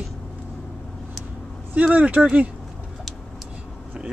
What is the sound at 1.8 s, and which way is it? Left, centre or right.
Speech, right.